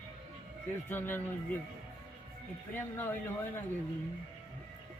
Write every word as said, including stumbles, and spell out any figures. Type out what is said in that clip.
কীর্তনের মধ্যে প্রেম না হইলে হয় না গেলি।